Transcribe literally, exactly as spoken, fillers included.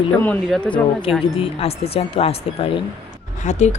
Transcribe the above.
মন্দির, অথচ তো কেউ যদি আসতে চান তো আসতে পারেন। হাতের।